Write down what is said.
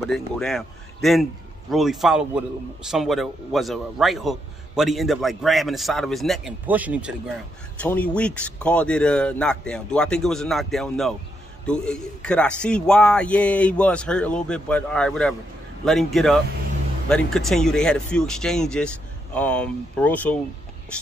But it didn't go down. Then Rolly followed with somewhat was a right hook, but he ended up like grabbing the side of his neck and pushing him to the ground. Tony Weeks called it a knockdown. Do I think it was a knockdown? No. Could I see why? Yeah, he was hurt a little bit, but all right, whatever. Let him get up. Let him continue. They had a few exchanges. Barroso